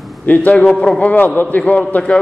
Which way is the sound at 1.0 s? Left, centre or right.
Left.